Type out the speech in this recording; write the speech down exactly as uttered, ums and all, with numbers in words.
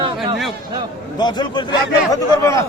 দশজন করে দিলে আপনার ক্ষতি করবে না।